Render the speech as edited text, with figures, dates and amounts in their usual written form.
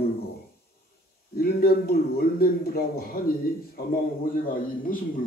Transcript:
물고 일면불 월면불하고 하니 사망오제가 이 무슨 불?